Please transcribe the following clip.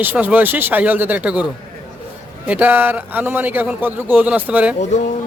20 মাস বয়সী শাহিওয়াল জাতের একটা গরু। এটার আনুমানিক এখন কতটুকু ওজন আসতে পারে? ওজন।